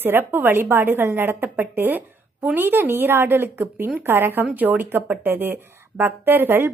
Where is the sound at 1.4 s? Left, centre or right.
Right.